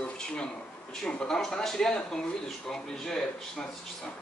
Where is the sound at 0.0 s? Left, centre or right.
Centre.